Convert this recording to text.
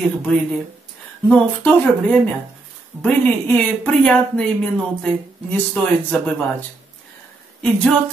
Их были. Но в то же время были и приятные минуты, не стоит забывать. Идет.